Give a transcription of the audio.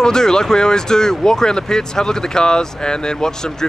What we'll do, like we always do, walk around the pits, have a look at the cars, and then watch some drift.